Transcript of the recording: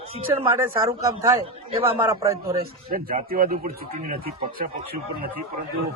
શિક્ષણ માટે સારું કામ થાય એવા અમારા પ્રયત્નો રહેશે. બેન, જાતિવાદ ઉપર ચૂંટણી નથી, પક્ષાપક્ષી ઉપર નથી, પરંતુ.